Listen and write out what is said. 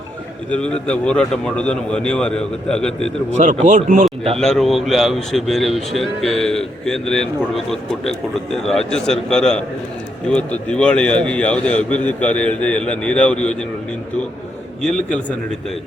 ಇದರ ವಿರುದ್ಧ ಹೋರಾಟ ಮಾಡೋದು ನಮ್ಗೆ ಅನಿವಾರ್ಯ ಆಗುತ್ತೆ. ಅಗತ್ಯ ಇದ್ದರೆ ಹೋರಾಟ ಕೋರ್ಟ್ ಮಾಡೋದು. ಎಲ್ಲರೂ ಹೋಗಲಿ, ಆ ವಿಷಯ ಬೇರೆ ವಿಷಯಕ್ಕೆ. ಕೇಂದ್ರ ಏನು ಕೊಡಬೇಕು ಅದು ಕೊಟ್ಟೇ ಕೊಡುತ್ತೆ. ರಾಜ್ಯ ಸರ್ಕಾರ ಇವತ್ತು ದಿವಾಳಿಯಾಗಿ ಯಾವುದೇ ಅಭಿವೃದ್ಧಿ ಕಾರ್ಯ ಇಲ್ಲದೆ ಎಲ್ಲ ನೀರಾವರಿ ಯೋಜನೆಗಳು ನಿಂತು ಎಲ್ಲಿ ಕೆಲಸ ನಡೀತಾ ಇದೆ?